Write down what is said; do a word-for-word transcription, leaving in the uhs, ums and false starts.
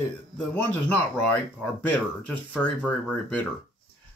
The ones that's not ripe are bitter, just very, very, very bitter.